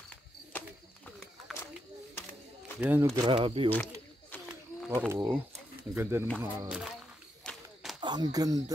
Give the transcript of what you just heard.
Yan oh, grabe oh. Wow, oh. Ang ganda ng mga... Ang ganda.